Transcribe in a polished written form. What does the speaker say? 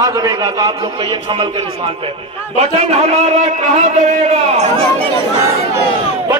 दबेगा? तो आप लोग कहिए कमल के निशान पे। बटन हमारा कहाँ दबेगा?